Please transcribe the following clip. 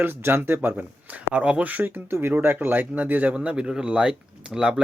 জানতে পারবেন। আর অবশ্যই কিন্তু ভিডিওটা একটা লাইক না দিয়ে যাবেন না, ভিডিওটা লাইক, লাভ।